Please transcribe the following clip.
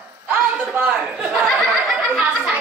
Oh, the bar.